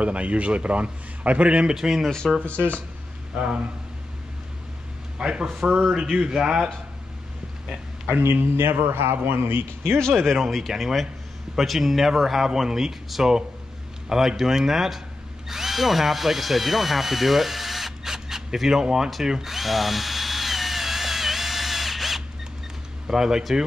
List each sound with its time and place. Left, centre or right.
0.0 s a man's voice: right
1.7 s speech: centre
2.0 s speech: centre
3.3 s a man's voice: right
5.2 s a man's voice: right
8.9 s a man's voice: right
9.9 s speech: centre
19.2 s drill: centre
23.0 s speech: centre